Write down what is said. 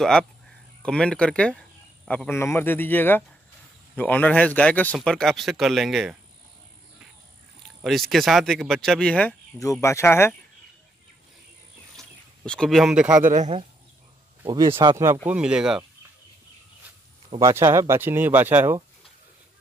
तो आप कमेंट करके आप अपना नंबर दे दीजिएगा, जो ऑनर है इस गाय का संपर्क आपसे कर लेंगे। और इसके साथ एक बच्चा भी है जो बाछा है, उसको भी हम दिखा दे रहे हैं, वो भी साथ में आपको मिलेगा। वो बाछा है, बाछी नहीं बाछा है वो।